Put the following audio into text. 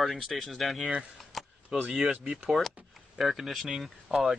Charging stations down here, as well as a USB port, air conditioning, all that.